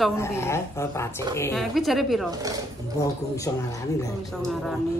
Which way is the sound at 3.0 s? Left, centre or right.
Centre.